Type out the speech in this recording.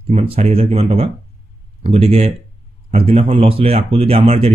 কিমান 4000 কিমান টকা। গতিকে আগদিনাখন লছ হ'লে আকৌ যদি আমাৰ এতিয়া।